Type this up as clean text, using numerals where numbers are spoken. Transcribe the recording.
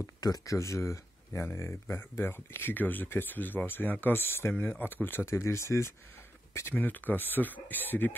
4 gözü, yəni və yaxud 2 gözlü peçiniz varsa, yəni qaz sistemini atqulçat edirsiniz. Pit minut qaz sırf istilik.